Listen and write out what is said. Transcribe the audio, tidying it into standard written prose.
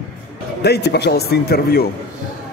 Дайте, пожалуйста, интервью.